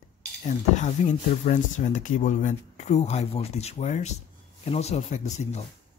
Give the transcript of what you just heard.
And having interference when the cable went through high voltage wires can also affect the signal.